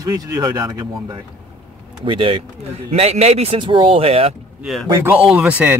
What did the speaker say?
We need to do Hoedown again one day. We do. Maybe since we're all here. Yeah. We've got all of us here.